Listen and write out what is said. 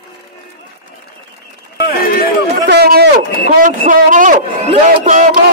Kosovo! Kosovo! Kosovo!